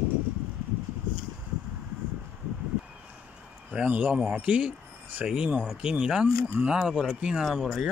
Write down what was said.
Reanudamos aquí, seguimos aquí mirando, nada por aquí, nada por allá.